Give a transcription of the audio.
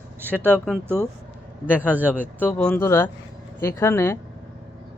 সেটাও কিন্তু দেখা যাবে। তো বন্ধুরা, এখানে।